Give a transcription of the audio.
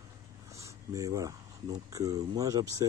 Mais voilà. Donc moi j'observe.